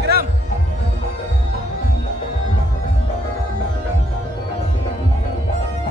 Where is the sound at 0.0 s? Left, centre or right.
Right.